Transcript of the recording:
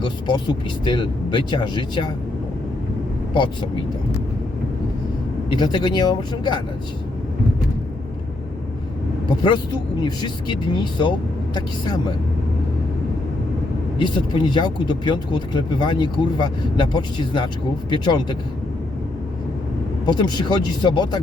Sposób i styl bycia, życia. Po co mi to? I dlatego nie mam o czym gadać. Po prostu u mnie wszystkie dni są takie same. Jest od poniedziałku do piątku odklepywanie, kurwa, na poczcie znaczków, pieczątek. Potem przychodzi sobota.